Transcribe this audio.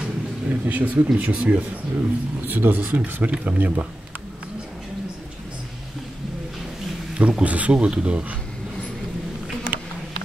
Я тебе сейчас выключу свет. Сюда засунь, посмотри, там небо. Руку засовывай туда уж.